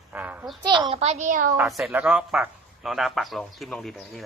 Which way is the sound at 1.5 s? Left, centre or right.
Centre.